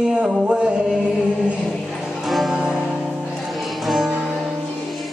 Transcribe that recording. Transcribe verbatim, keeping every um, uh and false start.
Away.